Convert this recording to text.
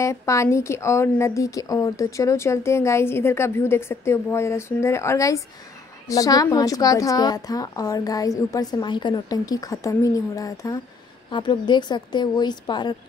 पानी की ओर, नदी की ओर। तो चलो चलते हैं गाइस। इधर का व्यू देख सकते हो, बहुत ज़्यादा सुंदर है। और गाइस शाम हो चुका था। और गाइस ऊपर से माही का नौटंकी ख़त्म ही नहीं हो रहा था। आप लोग देख सकते हो वो इस पार्क।